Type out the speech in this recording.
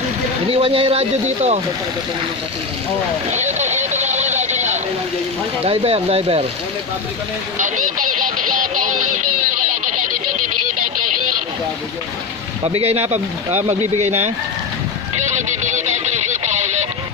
Iniwan niya yung radyo dito. Oo. Diver, diver. Pabigay na, magbibigay na.